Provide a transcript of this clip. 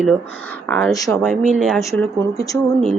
আর সবাই মিলে আসলে কোনো কিছু নিলে।